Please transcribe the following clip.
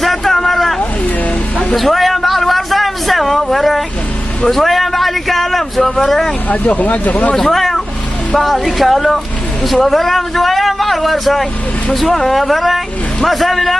ተመረ፣ ምስ ወያን በዓል ዋርሳይ ምስ ወፈረ፣ ምስ ወያን በዓል ይከኣሎ ምስ ወፈረ። ኣጆኹም፣ ኣጆኹም፣ ኣጆኹም። ምስ ወያን በዓል ይከኣሎ ምስ ወፈረ፣ ምስ ወያን በዓል ዋርሳይ ምስ ወፈረ፣ መሰብ ኢሎም።